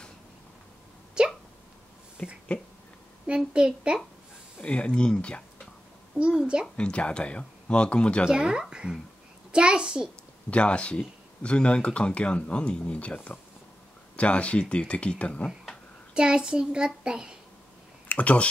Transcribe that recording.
じゃ。え？なんて言った？いや、忍者。忍者？じゃだよ。マークもじゃだよ。うん。ジャーシー。ジャーシー？それ何か関係あんの？忍者と。ジャーシーっていう敵いたの？ジャーシーがあったよ。あ、ジャーシ。